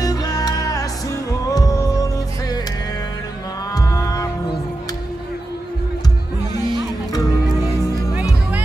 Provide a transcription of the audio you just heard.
Glass to hold a fair tomorrow. We will.